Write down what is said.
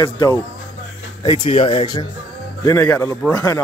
That's dope. ATL action. Then they got the LeBron.